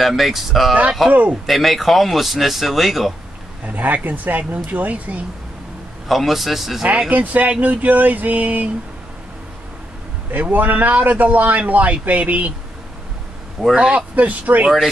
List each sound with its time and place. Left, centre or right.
0.0 s speech: centre
1.1 s a man's voice: right
1.4 s speech: centre
3.6 s a man's voice: right
6.0 s speech: centre
7.1 s a man's voice: right
10.3 s a man's voice: right
13.7 s speech: right
14.1 s a man's voice: right